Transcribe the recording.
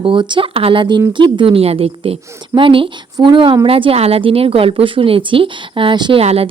হচ্ছে আলাদিন কি দুনিয়া দেখতে। মানে পুরো আমরা যে আলাদিনের গল্প শুনেছি, সেই আলাদিন।